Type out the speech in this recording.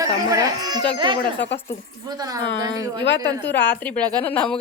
ತಮ್ಮಗ ಮುಂಚಾಗ ತಗೋಬೇಡ, ಸಾಕಸ್ತು. ಇವತ್ತಂತೂ ರಾತ್ರಿ ಬೆಳಗನ ನಮಗೆ.